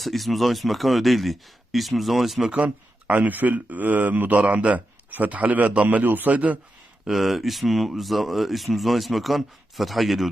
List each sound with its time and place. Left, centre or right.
0.0 s speech: centre
2.6 s a man's voice: right
7.1 s speech: centre